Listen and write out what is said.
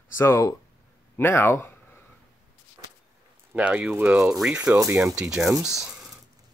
So now you will refill the empty gems.